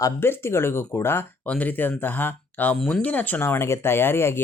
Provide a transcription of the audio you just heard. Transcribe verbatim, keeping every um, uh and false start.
ಅಭ್ಯರ್ಥಿಗಳಿಗೂ ಕೂಡ ಒಂದು ರೀತಿಯಾದಂತಹ ಮುಂದಿನ ಚುನಾವಣೆಗೆ ತಯಾರಿಯಾಗಿ.